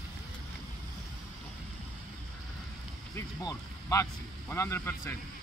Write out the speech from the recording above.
Six balls, maxi, 100%.